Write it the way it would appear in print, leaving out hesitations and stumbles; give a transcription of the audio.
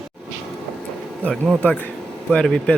Так, ну так, перві 5.